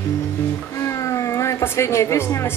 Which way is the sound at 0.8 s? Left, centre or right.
Left.